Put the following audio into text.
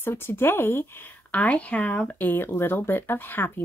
So today I have a little bit of happy